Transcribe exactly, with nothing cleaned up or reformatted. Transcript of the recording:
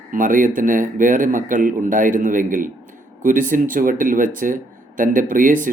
മറിയത്തിന് വേറെ മക്കൾ ഉണ്ടായിരുന്നുവെങ്കിൽ കുരിശിൻ ചുവട്ടിൽ വച്ച് തന്റെ പ്രിയ.